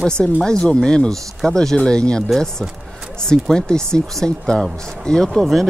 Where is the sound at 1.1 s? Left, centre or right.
Centre.